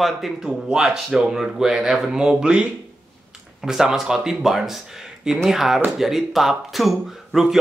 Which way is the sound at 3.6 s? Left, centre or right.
Centre.